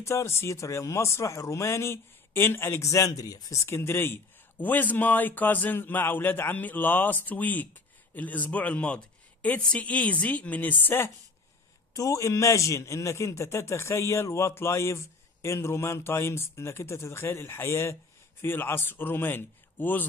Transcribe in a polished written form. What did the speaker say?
Theater المسرح الروماني، in Alexandria في اسكندرية، with my cousin مع أولاد عمي، last week الأسبوع الماضي. It's easy من السهل، to imagine انك انت تتخيل، what life in Roman times انك انت تتخيل الحياة في العصر الروماني was.